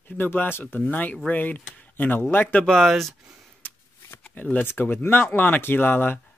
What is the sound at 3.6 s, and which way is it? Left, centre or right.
Shuffling cards, left.